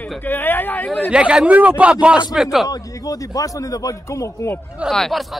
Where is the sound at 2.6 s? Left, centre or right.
Left.